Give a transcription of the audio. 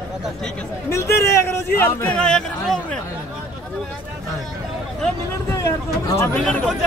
मिलते रहे करो जी, हल्के आया करो। मिलन दे यार, चंडीगढ़।